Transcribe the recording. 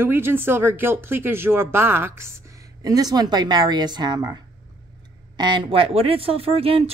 Norwegian Silver Gilt Plique-à-Jour box, and this one by Marius Hammer. And what did it sell for again?